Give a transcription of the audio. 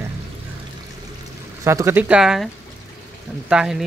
Suatu ketika, entah ini.